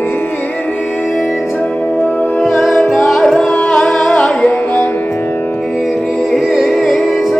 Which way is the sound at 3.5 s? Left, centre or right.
Centre.